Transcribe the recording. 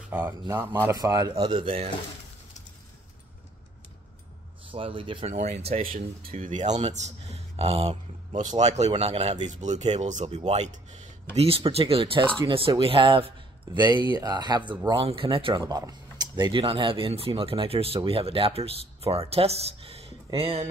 Not modified other than slightly different orientation to the elements. Most likely we're not going to have these blue cables, they'll be white. These particular test units that we have, they have the wrong connector on the bottom. They do not have Infimo connectors, so we have adapters for our tests. And